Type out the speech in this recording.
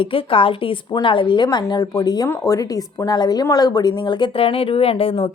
1/4 teaspoon അളവിൽ മഞ്ഞൾപ്പൊടിയും 1 teaspoon അളവിൽ മുളക് പൊടിയും. നിങ്ങൾക്ക് എത്രയാണ് എരിവ് വേണ്ടത് നോക്കി.